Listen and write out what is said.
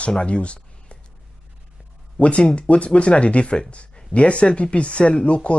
Personal use. Wetin na di difrɛns? Di SLPP sɛl Locust.